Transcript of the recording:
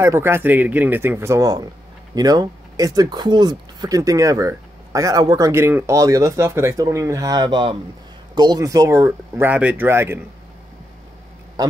I procrastinated getting this thing for so long. You know? It's the coolest freaking thing ever. I gotta work on getting all the other stuff because I still don't even have Gold and Silver Rabbit Dragon. I'm